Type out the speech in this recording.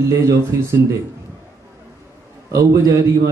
Village ഓഫീസിന്റെ ഔപചാരികമായ.